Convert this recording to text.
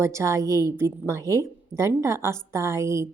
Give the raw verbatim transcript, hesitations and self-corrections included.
ಧ್ವಜಾಯೈ ವಿದ್ಮಹೇ ದಂಡ ಹಸ್ತಾಯೈ.